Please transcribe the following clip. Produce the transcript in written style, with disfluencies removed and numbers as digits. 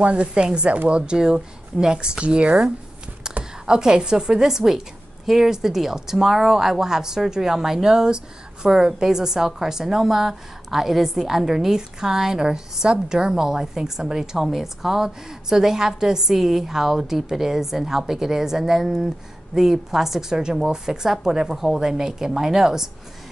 One of the things that we'll do next year. Okay, so for this week, here's the deal. Tomorrow I will have surgery on my nose for basal cell carcinoma. It is the underneath kind, or subdermal, I think somebody told me it's called. So they have to see how deep it is and how big it is, and then the plastic surgeon will fix up whatever hole they make in my nose.